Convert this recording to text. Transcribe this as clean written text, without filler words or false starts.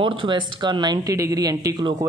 North west का 90 degree anti clockwise.